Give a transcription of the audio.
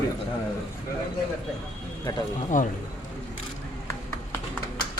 ആ.